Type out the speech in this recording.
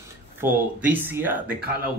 For this year, the color of